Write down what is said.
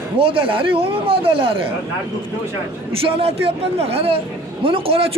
Modalari yo'qmi, modalari? O'shani aytyapman-da, qara. Buni qora.